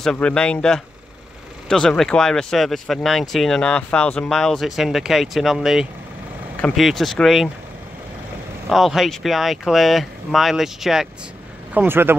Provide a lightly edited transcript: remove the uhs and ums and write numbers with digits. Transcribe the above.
Of remainder. Doesn't require a service for 19,500 miles, it's indicating on the computer screen. All HPI clear, mileage checked, comes with a